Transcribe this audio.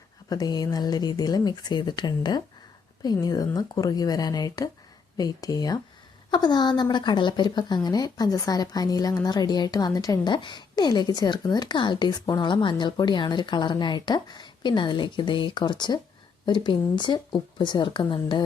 അപ്പോൾ അതേ നല്ല രീതിയിൽ മിക്സ് ചെയ്തിട്ടുണ്ട്. അപ്പോൾ ഇനി ഇതൊന്ന് കുറുകി വരാനായിട്ട് വെയിറ്റ് ചെയ്യാം. അപ്പോൾ ഇതാ നമ്മുടെ കടലപ്പരിപ്പൊക്കെ അങ്ങനെ പഞ്ചസാര പാനിയിൽ അങ്ങനെ റെഡിയായിട്ട് വന്നിട്ടുണ്ട്. ഇനി അതിലേക്ക് ചേർക്കുന്നത് ഒരു 1/4 ടീസ്പൂണോളം മഞ്ഞൾപ്പൊടിയാണ് ഒരു കളറിനായിട്ട്. പിന്നെ അതിലേക്ക് ഇതേ കുറച്ച് ഒരു പിഞ്ച് ഉപ്പ് ചേർക്കുന്നുണ്ട്.